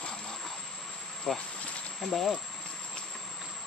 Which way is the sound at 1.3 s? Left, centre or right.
Centre.